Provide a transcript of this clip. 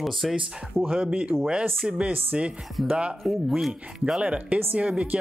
Vocês o hub USB-C da Ugreen. Galera, esse hub aqui é